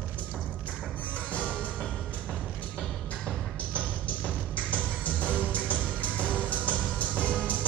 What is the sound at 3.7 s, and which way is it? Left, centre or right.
Music, left.